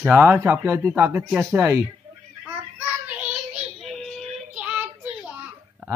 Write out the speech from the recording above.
क्या आपके इतनी ताकत कैसे आई?